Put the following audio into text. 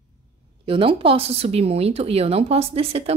Eu não posso subir muito e eu não posso descer também.